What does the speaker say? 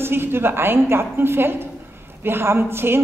Sicht über ein Gartenfeld. Wir haben 10